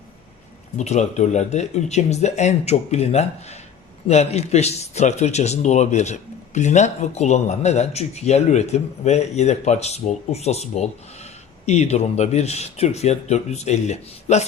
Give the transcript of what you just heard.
Bu traktörlerde ülkemizde en çok bilinen, yani ilk 5 traktör içerisinde olabilir. Bilinen ve kullanılan. Neden? Çünkü yerli üretim ve yedek parçası bol, ustası bol, iyi durumda bir Türk Fiat 450. Lastik.